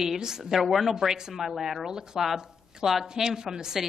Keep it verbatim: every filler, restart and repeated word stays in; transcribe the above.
There were no breaks in my lateral. The clog, clog came from the city.